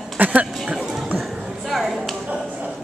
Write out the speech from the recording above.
Sorry.